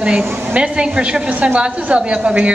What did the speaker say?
Any missing prescription sunglasses, they'll be up over here.